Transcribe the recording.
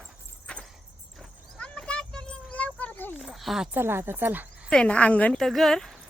हा, चला आता चला. ते ना अंगण तर घर.